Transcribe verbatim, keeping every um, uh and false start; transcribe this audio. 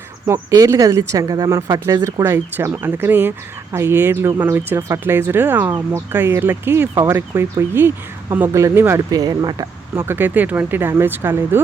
మొ- ఏర్లు కదిలిచ్చాం కదా, మనం ఫర్టిలైజర్ కూడా ఇచ్చాము. అందుకని ఆ ఏర్లు మనం ఇచ్చిన ఫర్టిలైజర్ ఆ మొక్క ఏర్లకి పవర్ ఎక్కువైపోయి ఆ మొగ్గలన్నీ వాడిపోయాయి అన్నమాట. మొక్కకైతే ఎటువంటి డ్యామేజ్ కాలేదు.